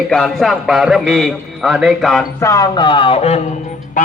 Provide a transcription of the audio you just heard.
ก๋านสร้างบารมี ในก๋านสร้างองค์